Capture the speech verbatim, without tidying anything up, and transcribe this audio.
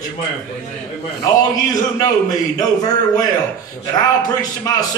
Amen. Amen. And all you who know me know very well that I preach to myself.